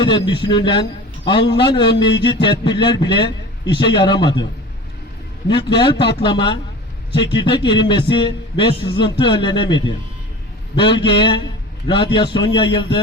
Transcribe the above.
Düşünülen, alınan önleyici tedbirler bile işe yaramadı. Nükleer patlama, çekirdek erimesi ve sızıntı önlenemedi. Bölgeye radyasyon yayıldı.